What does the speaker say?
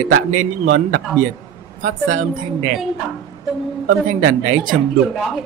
Để tạo nên những ngón đặc biệt, phát ra âm thanh đẹp. Âm thanh đàn đáy trầm đục.